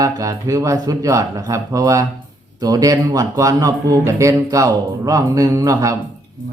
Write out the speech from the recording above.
ก็ถือว่าสุดยอดแล้วครับ เพราะว่าตัวเด่นงวดก่อนเนาะปูก็เด่น9ร่อง1เนาะครับ